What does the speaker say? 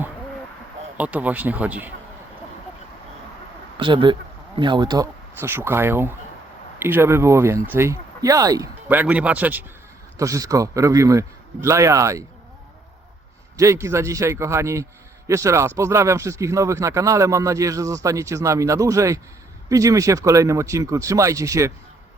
O to właśnie chodzi. Żeby miały to, co szukają i żeby było więcej jaj. Bo jakby nie patrzeć, to wszystko robimy dla jaj. Dzięki za dzisiaj, kochani. Jeszcze raz pozdrawiam wszystkich nowych na kanale. Mam nadzieję, że zostaniecie z nami na dłużej. Widzimy się w kolejnym odcinku. Trzymajcie się.